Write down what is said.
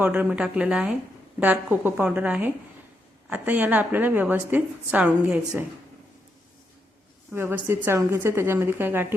Powder मी टाकलेला आहे, dark cocoa powder आहे. आता याला आपल्याला व्यवस्थित चाळून घ्यायचं आहे. व्यवस्थित चाळून घ्यायचं, त्याच्यामध्ये काय गाठी.